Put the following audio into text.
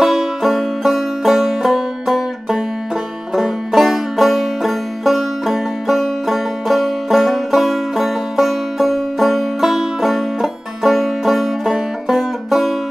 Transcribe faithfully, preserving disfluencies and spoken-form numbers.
(no speech)